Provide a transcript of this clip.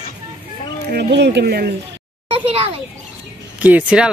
বুঝুন কেমনে আমি? কি সিরাল?